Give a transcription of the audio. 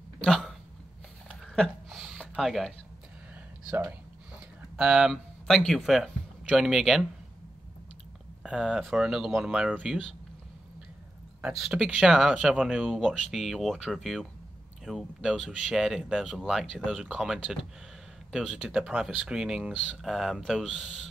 Hi guys. Sorry. Thank you for joining me again for another one of my reviews. Just a big shout out to everyone who watched the water review, those who shared it, those who liked it, those who commented, those who did their private screenings, those